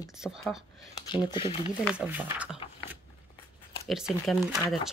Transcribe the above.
الصفحة من الكتب الجديدة لازقه في بعض اهو. ارسم كم عدد.